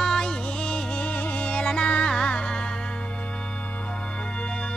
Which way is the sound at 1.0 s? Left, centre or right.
Left.